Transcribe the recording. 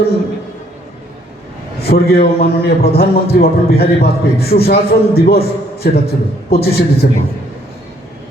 স্বর্গীয় মাননীয় প্রধানমন্ত্রী অটল বিহারী বাজপেয়ী সুশাসন দিবস সেটা ছিল 25শে ডিসেম্বর।